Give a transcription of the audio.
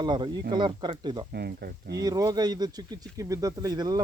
ಈ colour correct ಇದು. Correct. ಈ ರೋಗ ಇದು ಚುಕ್ಕಿ ಚುಕ್ಕಿ ಬಿದ್ದತ್ತಲ್ಲ, ಇದೆಲ್ಲ.